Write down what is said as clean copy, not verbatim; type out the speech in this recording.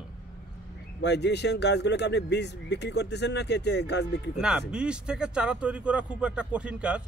ভাই, জিনসেং গাছগুলোকে আপনি বীজ বিক্রি করতেছেন না গাছ বিক্রি করতেছেন? না, বীজ থেকে চারা তৈরি করা খুব একটা কঠিন কাজ।